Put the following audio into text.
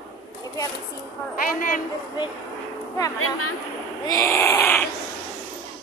If you haven't seen part 1 of this video,